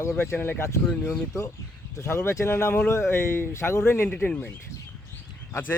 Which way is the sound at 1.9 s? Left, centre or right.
Left.